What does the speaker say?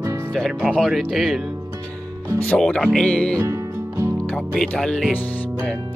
Underbar idyll. Sådan är kapitalismen.